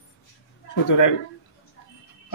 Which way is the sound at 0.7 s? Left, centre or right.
Left.